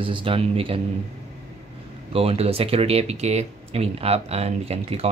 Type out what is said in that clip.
This is done, we can go into the security APK, I mean app, and we can click